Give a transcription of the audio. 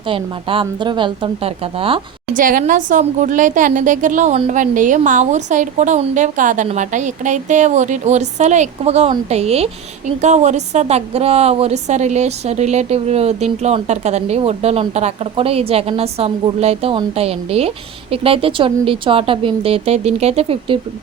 అనమాట. అందరూ వెళ్తుంటారు కదా. జగన్నాథ స్వామి గుడులు అయితే అన్ని దగ్గరలో ఉండవండి. మా ఊరు సైడ్ కూడా ఉండేవి కాదనమాట. ఇక్కడైతే ఒరిస్సాలో ఎక్కువగా ఉంటాయి. ఇంకా ఒరిస్సా దగ్గర ఒరిస్సా రిలేటివ్ దీంట్లో ఉంటారు కదండి, ఒడ్డోలు ఉంటారు. అక్కడ కూడా ఈ జగన్నాథ స్వామి గుడులు అయితే ఉంటాయండి. ఇక్కడైతే చూడండి చోటా భీమ్ది అయితే దీనికైతే 50